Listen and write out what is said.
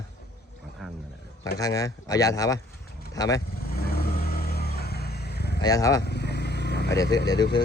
สองข้างนั่นแหละ สังข้างนะเอายาทาปะ ทาไหม เอายาทาปะ เอาเดี๋ยวซื้อเดี๋ยวดูซื้อ